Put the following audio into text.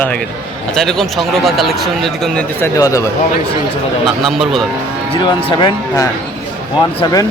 হয়ে গেছে। আচ্ছা, এরকম সংগ্রহ বা কালেকশন যদি কেউ নিতে চায়, দেওয়া যাবে? নাম্বার বলেন। 017 17।